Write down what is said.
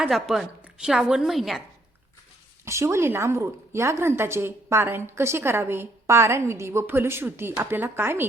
आज आपण श्रावण महिन्यात शिवलीलामृत या ग्रंथाचे पारायण कसे करावे, पारायण विधी व फलश्रुती आपल्याला काय मिळते.